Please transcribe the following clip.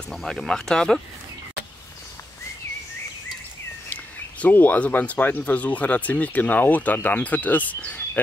Das nochmal gemacht habe. So, also beim zweiten Versuch hat er ziemlich genau, da dampft es.